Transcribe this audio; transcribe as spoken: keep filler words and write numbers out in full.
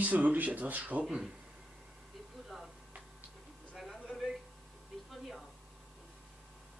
So wirklich etwas stoppen. Sieht gut aus. Gibt es einen anderen Weg? Nicht von hier aus.